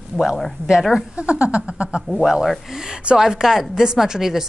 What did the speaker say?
Weller, better, Weller. So I've got this much on either